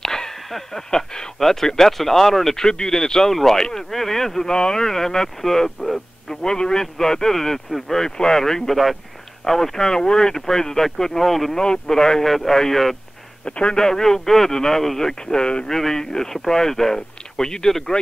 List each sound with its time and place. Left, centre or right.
0.0 s whip: centre
0.6 s speech: centre
2.6 s speech: left
3.9 s speech: centre
4.5 s speech: left
4.8 s speech: centre
6.2 s speech: left
11.5 s speech: left
11.9 s speech: centre
12.3 s speech: centre
13.5 s a man's voice: left
13.7 s speech: centre
15.6 s speech: centre